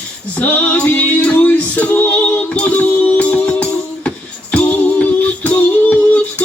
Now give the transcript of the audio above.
За віру й свободу. Тут, тут,